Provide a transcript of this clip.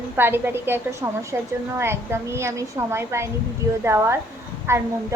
পারিবারিক একটা সমস্যার জন্য একদমই আমি সময় পাইনি ভিডিও দেওয়ার, আর মনটা।